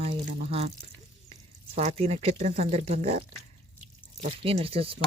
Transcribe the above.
నమః. స్వాతి నక్షత్రం సందర్భంగా లక్ష్మీ నరసింహస్వామి.